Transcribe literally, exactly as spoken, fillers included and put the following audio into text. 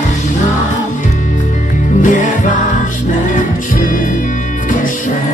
Mną, nieważne czy w kieszeni.